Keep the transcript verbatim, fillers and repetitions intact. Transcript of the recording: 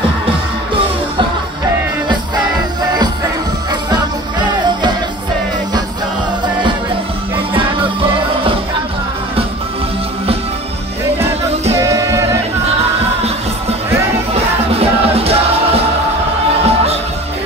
Tus papeles esa mujer que se cansó de ver, que ya no quiere más, que ya no quiere más. En cambio yo.